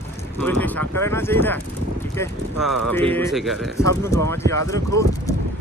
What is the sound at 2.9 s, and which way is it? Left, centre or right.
Speech, centre.